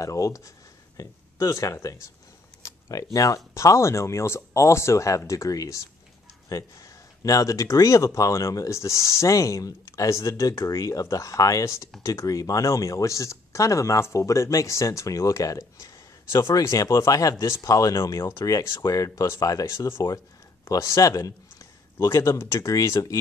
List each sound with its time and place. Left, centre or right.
0.0 s a man's voice: left